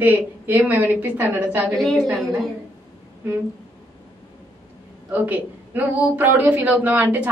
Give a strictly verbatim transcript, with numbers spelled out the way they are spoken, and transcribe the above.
ఏం ఏమైనా ఇప్పిస్తాడా? Chocolate ఇప్పిస్తాడా? Okay, నువ్వు ప్రౌడ్గా ఫీల్ అవుతున్నావా అంటే?